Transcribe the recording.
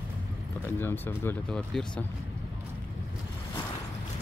Пройдемся вдоль этого пирса.